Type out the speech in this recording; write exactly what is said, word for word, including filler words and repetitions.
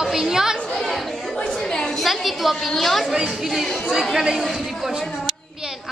Opinión. Santi, tu opinión. Soy, gili- soy Jala y un gilipollas. Bien.